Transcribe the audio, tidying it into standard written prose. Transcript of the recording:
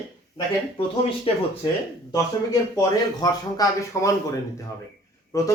দেখেন, প্রথম স্টেপ হচ্ছে দশমিকের পরের ঘর সংখ্যা আগে সমান করে নিতে হবে। প্রথম।